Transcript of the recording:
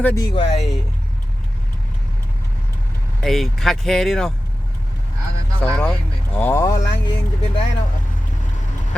ก็ดีกว่าไอ้ car care นี่เนาะ เอาแต่ต้อง 200 ล้างเองเลย อ๋อล้างเองจะเป็นได้เนาะ